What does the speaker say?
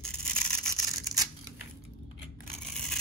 (no speech)